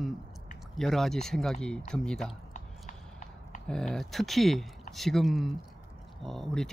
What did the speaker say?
여러 가지 생각이 듭니다. 특히 지금 우리